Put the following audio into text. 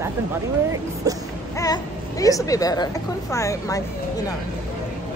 Bath and Body Works. It used to be better. I couldn't find my, you know.